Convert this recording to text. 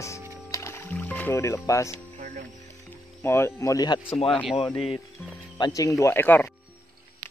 Tuh dilepas. Mau lihat semua, mau dipancing 2 ekor.